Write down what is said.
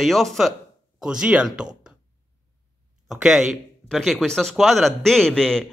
Playoff così al top, ok? Perché questa squadra deve